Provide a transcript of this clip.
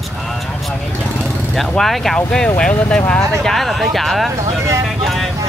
Anh qua ngay chợ. Dạ, qua cái cầu cái quẹo lên đây phải tay trái là tới chợ á.